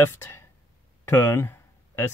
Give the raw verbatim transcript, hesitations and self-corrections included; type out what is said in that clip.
Left turn.